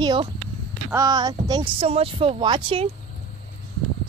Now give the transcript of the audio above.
Thanks so much for watching.